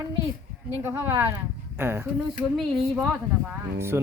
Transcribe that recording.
มันมีหยังก็เขาว่าน่ะ เออ 010 มีอีหลีบ่ซั่นน่ะว่า